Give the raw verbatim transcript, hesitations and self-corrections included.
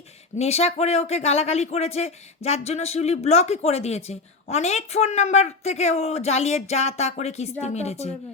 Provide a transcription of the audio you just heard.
নেশা করে ওকে গালাগালি করেছে, যার জন্য শিউলি ব্লকই করে দিয়েছে। অনেক ফোন নাম্বার থেকে ও জ্বালিয়ে যা তা করে খিস্তি মেরেছে।